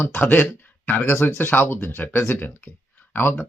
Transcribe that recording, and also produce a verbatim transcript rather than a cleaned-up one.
তাদের টার্গেট হচ্ছে শাহাবুদ্দিন সাহেব প্রেসিডেন্টকে। এখন।